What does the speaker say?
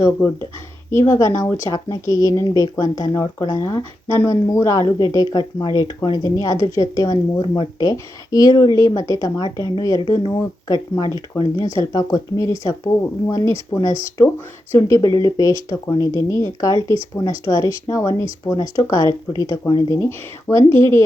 Good. ಇವಾಗ ನಾವು ಚಾಕ್ನಕ್ಕೆ ಏನೇನು ಬೇಕು ಅಂತ ನೋಡ್ಕೊಳ್ಳೋಣ. ನಾನು ಒಂದು 3 ಆಲೂಗೆಡ್ಡೆ ಕಟ್ ಮಾಡಿ ಇಟ್ಕೊಂಡಿದ್ದೀನಿ. ಅದ್ರ ಜೊತೆ ಒಂದು 3 ಮೊಟ್ಟೆ, ಈರುಳ್ಳಿ ಮತ್ತು ಟಮಾಟೆ ಹಣ್ಣು ಎರಡೂ ಕಟ್ ಮಾಡಿ ಇಟ್ಕೊಂಡಿದ್ದೀನಿ. ಒಂದು ಸ್ವಲ್ಪ ಕೊತ್ತಂಬರಿ ಸೊಪ್ಪು, 1 ಸ್ಪೂನಷ್ಟು ಶುಂಠಿ ಬೆಳ್ಳುಳ್ಳಿ ಪೇಸ್ಟ್ ತೊಗೊಂಡಿದ್ದೀನಿ, 1/4 ಟೀ ಸ್ಪೂನಷ್ಟು ಅರಿಶಿನ, 1 ಸ್ಪೂನಷ್ಟು ಖಾರದ ಪುಡಿ ತೊಗೊಂಡಿದ್ದೀನಿ, ಒಂದು ಹಿಡಿ.